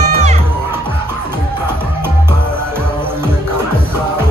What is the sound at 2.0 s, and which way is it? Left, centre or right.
Music, centre.